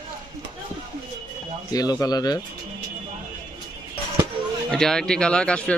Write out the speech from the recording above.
Yellow কালারের। এটা আরেকটি কালার কাশ্মীর।